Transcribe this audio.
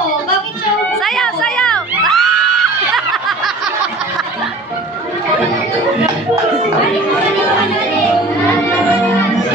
Bakit siya? Sayaw, sayaw!